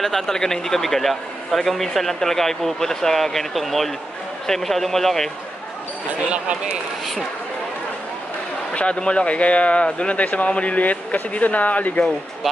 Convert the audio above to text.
Halataan talaga na hindi kami gala. Talagang minsan lang talaga kayo pupunta sa ganitong mall. Kasi masyadong malaki. Ano lang kami. Masyadong malaki, kaya doon lang tayo sa mga maliliit. Kasi dito nakakaligaw.